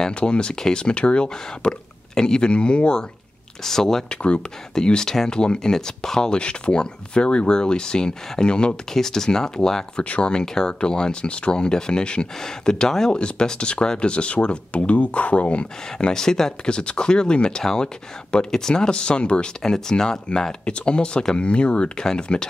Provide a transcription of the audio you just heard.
Tantalum as a case material, but an even more select group that use tantalum in its polished form, very rarely seen, and you'll note the case does not lack for charming character lines and strong definition. The dial is best described as a sort of blue chrome, and I say that because it's clearly metallic, but it's not a sunburst and it's not matte. It's almost like a mirrored kind of metallic.